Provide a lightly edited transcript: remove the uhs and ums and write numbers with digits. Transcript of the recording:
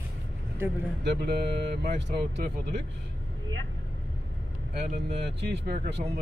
Dubbele. Dubbele Maestro Truffle Deluxe. Ja. En een cheeseburger zonder.